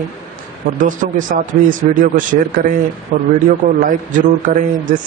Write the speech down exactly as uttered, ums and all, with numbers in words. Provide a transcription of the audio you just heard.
और दोस्तों के साथ भी इस वीडियो को शेयर करें और वीडियो को लाइक ज़रूर करें, जिससे।